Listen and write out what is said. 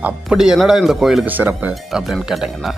அப்படி என்னடா இந்த கோயிலுக்கு சிறப்பு அப்படின்னு கேட்டிங்கன்னா,